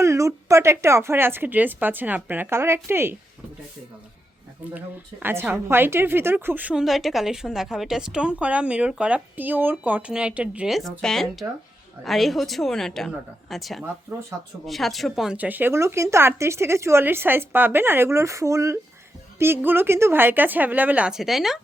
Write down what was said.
লুটপাট একটা অফারে আজকে ড্রেস পাচ্ছেন আপনারা। কালার একটাই? এটা একটাই কালার। এখন দেখা হচ্ছে আচ্ছা, হোয়াইটের ভিতর খুব সুন্দর একটা কালেকশন দেখাবে। এটা স্টোন করা, মিরর করা, পিওর কটনের একটা ড্রেস, প্যান্ট, আর এই হচ্ছে ওড়নাটা। ওড়নাটা। আচ্ছা, মাত্র 750। 750। এগুলো কিন্তু 38 থেকে 44 সাইজ পাবেন। আর এগুলোর ফুল পিকগুলো কিন্তু ভাইয়ের কাছে অ্যাভেলেবেল আছে, তাই না?